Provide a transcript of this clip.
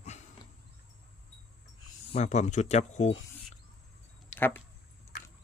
มาพร้อมชุดจับคู่ ครับ